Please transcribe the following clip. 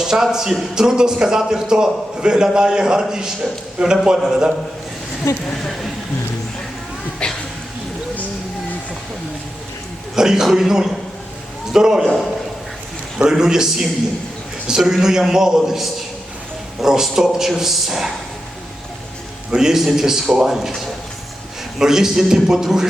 Площадці трудно сказати, хто виглядає гарніше. Ви мене поняли, так? Гріх руйнує здоров'я, руйнує сім'ї, зруйнує молодість, розтопче все. Но якщо ти сховаєшся, но якщо ти подружишся,